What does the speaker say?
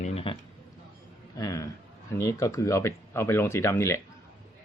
นี้นะฮะ อันนี้ก็คือเอาไปลงสีดำนี่แหละ